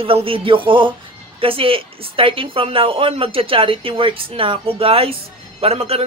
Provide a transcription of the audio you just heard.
Ang video ko. Kasi starting from now on, magcha-charity works na ako, guys. Para magkaroon